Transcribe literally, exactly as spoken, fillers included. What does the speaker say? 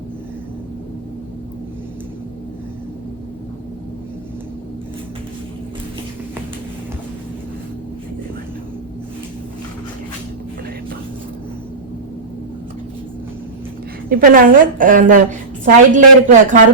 இப்போ நாங்கள் அந்த சைடில் இருக்கிற கரு.